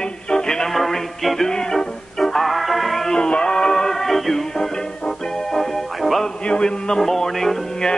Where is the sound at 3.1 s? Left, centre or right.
Left; by 6.2 s centre.